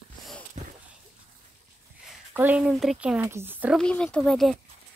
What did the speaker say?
Kolejnym trikiem, jaki zrobimy, to będzie.